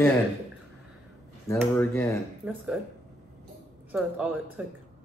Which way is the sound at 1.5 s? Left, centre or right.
Centre.